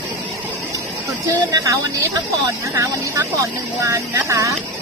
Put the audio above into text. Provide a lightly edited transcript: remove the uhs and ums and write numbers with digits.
สดชื่นนะคะ วันนี้พักผ่อนนะคะ วันนี้พักผ่อน1 วันนะคะ